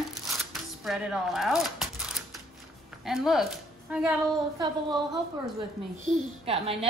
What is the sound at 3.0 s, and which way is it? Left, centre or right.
A woman's voice, centre.